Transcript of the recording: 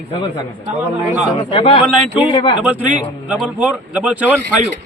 9923344775.